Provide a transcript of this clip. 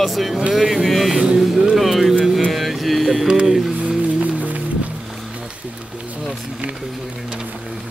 מעשה ידינו כוננו.